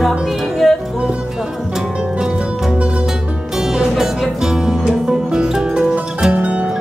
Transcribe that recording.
À minha vontade, lengas-me a vida.